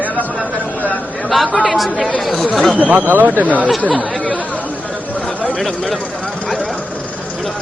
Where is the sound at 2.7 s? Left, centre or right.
Right.